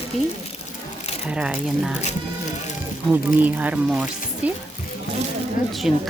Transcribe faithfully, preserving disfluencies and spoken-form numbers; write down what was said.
Грає на губній гармошці. Тут жінка.